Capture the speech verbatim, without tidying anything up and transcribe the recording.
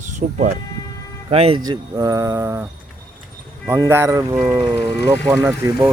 Super, કંઈ જ ભંગાર લોકો નથી, બહુ.